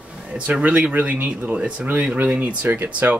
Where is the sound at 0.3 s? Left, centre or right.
Right.